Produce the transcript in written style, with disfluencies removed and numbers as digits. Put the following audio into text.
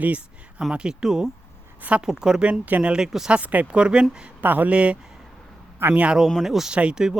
Please আমাকে একটু support করবেন, চ্যানেলটা একটু সাবস্ক্রাইব করবেন, তাহলে আমি আরও মানে উৎসাহিত হইব।